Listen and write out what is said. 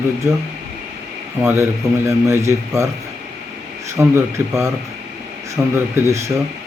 সৌন্দর্য আমাদের Comilla magic park, সুন্দর একটি পার্ক, সুন্দর একটি দৃশ্য।